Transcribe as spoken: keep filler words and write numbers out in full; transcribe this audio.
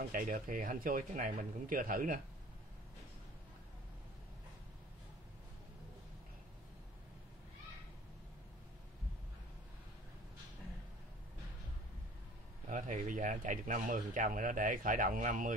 Không chạy được thì hên xui, cái này mình cũng chưa thử nữa. Đó thì bây giờ nó chạy được năm mươi phần trăm rồi đó, để khởi động năm mươi.